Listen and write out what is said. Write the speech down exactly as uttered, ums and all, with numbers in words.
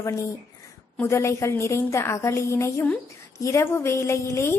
முதலைகள் நிறைந்த அகழியினையும் இரவு வேளையிலே.